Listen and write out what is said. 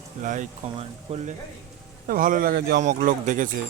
Like comment করলে ভালো লাগে যে অমুক লোক দেখেছে।